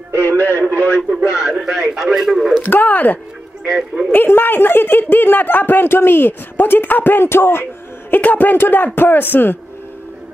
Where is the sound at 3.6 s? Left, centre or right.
Centre.